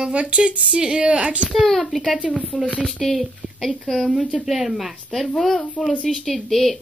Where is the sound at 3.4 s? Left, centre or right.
Left.